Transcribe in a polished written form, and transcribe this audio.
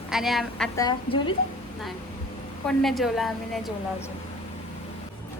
आणि आता जेवली तू? नाही. कोण नाही जेवला, आम्ही नाही जेवला अजून.